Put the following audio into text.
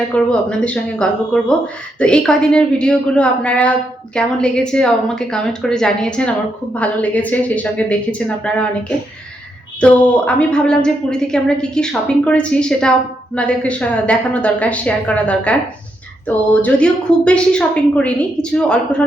করব, আপনাদের সঙ্গে গল্প করব। তো এই কয়দিনের ভিডিওগুলো আপনারা কেমন লেগেছে আমাকে কমেন্ট করে জানিয়েছেন, আমার খুব ভালো লেগেছে, সেই সঙ্গে দেখেছেন আপনারা অনেকে। তো আমি ভাবলাম যে পুরী থেকে আমরা কি কি শপিং করেছি সেটা আপনাদেরকে দেখানো দরকার, শেয়ার করা দরকার। তো যদিও খুব বেশি শপিং করিনি, কিছু অল্প।